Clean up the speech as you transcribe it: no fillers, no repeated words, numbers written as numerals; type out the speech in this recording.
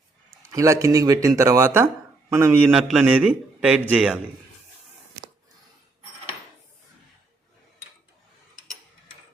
ఇలా కిందికి పెట్టిన తర్వాత మనం ఈ నట్లు అనేది టైట్ చేయాలి.